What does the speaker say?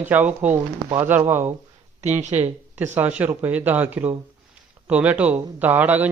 आवक होऊन बाजारभाव 300 ते 600 रुपये 10 किलो. टोमॅटो 10 डागांची.